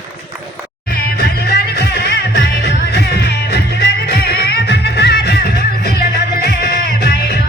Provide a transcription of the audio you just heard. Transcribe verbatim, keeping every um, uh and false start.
బలి బలిదే బయలునే బలి బలిదే.